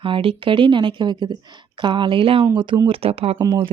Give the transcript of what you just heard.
அடிக்கடி நினைக்க வைக்குது. காலையில் அவங்க தூங்குறத பார்க்கும்போது.